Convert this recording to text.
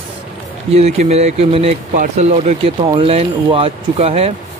ये देखिए मैंने एक पार्सल ऑर्डर किया था ऑनलाइन, वो आ चुका है।